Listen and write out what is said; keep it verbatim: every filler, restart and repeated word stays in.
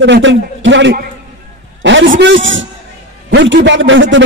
बेहतरीन खिलाड़ी और इस बीच गोलकीपर बहुत।